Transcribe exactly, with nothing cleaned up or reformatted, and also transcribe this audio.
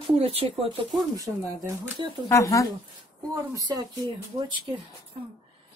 Курочек вот корм же надо. Вот это Ага. Корм всякие, бочки. Там.